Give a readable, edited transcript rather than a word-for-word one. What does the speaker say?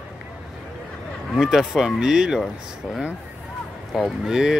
Muita família, ó, tá vendo? Palmeira.